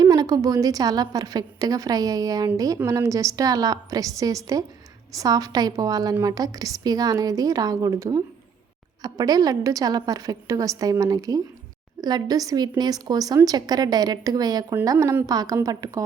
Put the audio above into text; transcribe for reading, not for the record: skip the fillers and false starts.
మనకు బూందీ చాలా పర్ఫెక్ట్గా ఫ్రై అయ్యాయండి. మనం జస్ట్ అలా ప్రెస్ చేస్తే సాఫ్ట్ అయిపోవాలన్నమాట, క్రిస్పీగా అనేది రాకూడదు. అప్పుడే లడ్డు చాలా పర్ఫెక్ట్గా వస్తాయి మనకి. లడ్డు స్వీట్నెస్ కోసం చక్కెర డైరెక్ట్గా వేయకుండా మనం పాకం పట్టుకోవాలి.